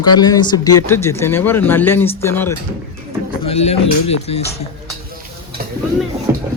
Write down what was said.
कारल्या नुसतं डेटच घेतले नाही बरं, नल्ल्या निसते ना रे, नल्ल्यानं घेऊन घेतले नुसती.